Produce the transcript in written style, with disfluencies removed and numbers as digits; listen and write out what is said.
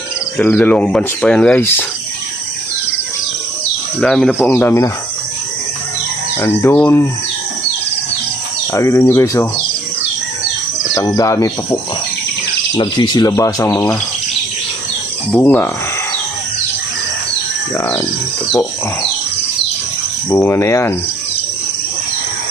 Dalawang bunch pa yan guys. Dami na po, ang dami na. Andun. Agad nyo guys oh. At ang dami pa po. Nagsisilabas ang mga bunga. Yan, ito po. Bunga na yan.